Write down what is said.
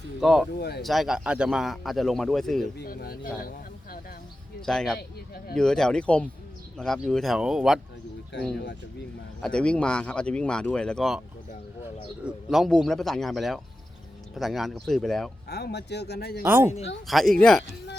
ก็ ด้วย ใช่ครับอาจจะมาอาจจะลงมาด้วยสื่อ วิ่งมานี่ ใช่ เนาะ ทำข่าวดัง ใช่ครับ อยู่แถวๆ อยู่แถวนิคมนะครับ อยู่แถววัด ถ้าอยู่ใกล้ๆเนี่ยอาจจะวิ่งมา อาจจะวิ่งมาครับ อาจจะวิ่งมาด้วย แล้วก็ ก็ดังก็อะไรด้วย น้องบูมและประสานงานไปแล้ว ประสานงานกับสื่อไปแล้ว เอ้ามาเจอกันได้ยังไง เอ้า นี่ ขายอีกเนี่ย